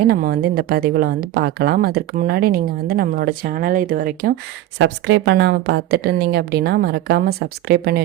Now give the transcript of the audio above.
நம்ம வந்து இந்த பதிவில் வந்து பார்க்கலாம். அதற்கு முன்னாடி நீங்கள் வந்து நம்மளோட சேனலை இது வரைக்கும் சப்ஸ்கிரைப் பண்ணாமல் பார்த்துட்டு இருந்தீங்க அப்படின்னா மறக்காமல் சப்ஸ்கிரைப் பண்ணி.